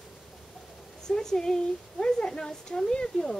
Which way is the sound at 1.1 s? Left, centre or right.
Centre.